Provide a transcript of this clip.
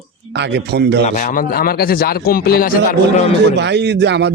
আগে ফোন দেওয়া না ভাই, আমার কাছে যার কমপ্লেন আছে তার প্রোগ্রাম আমি করি না। ভাই যে আমাদের।